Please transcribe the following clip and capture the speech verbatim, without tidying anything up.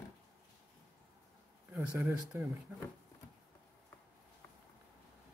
Debe ser este, me imagino.